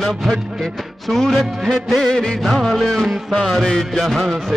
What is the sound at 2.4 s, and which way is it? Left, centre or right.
Music, centre.